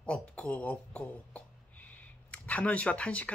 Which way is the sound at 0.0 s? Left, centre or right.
Centre.